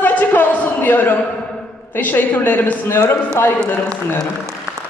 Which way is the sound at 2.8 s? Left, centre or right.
Left.